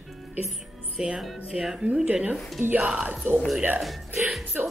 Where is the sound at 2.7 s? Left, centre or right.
Right.